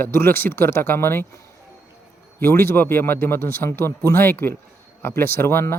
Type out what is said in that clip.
दुर्लक्षित करता कामा नये. एवढीच बाब या माध्यमातून सांगतो आणि पुन्हा एक वेळ आपल्या सर्वांना.